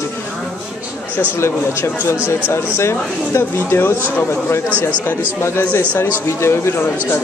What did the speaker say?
შესრულებულია ჩემ ძველ ზეწარზე და ვიდეოც, რომელიც პროექციას გადის მაგაზე, ეს არის ვიდეოები, რომლებიც.